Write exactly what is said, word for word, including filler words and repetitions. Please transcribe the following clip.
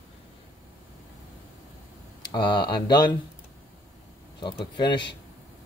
Uh, I'm done. So I'll click finish.